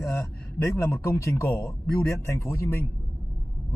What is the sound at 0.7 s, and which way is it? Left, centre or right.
A man's voice, left.